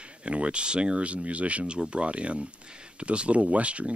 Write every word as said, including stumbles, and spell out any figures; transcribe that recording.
in which singers and musicians were brought in to this little Western.